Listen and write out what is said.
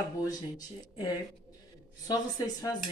Sabor, gente, é só vocês fazerem.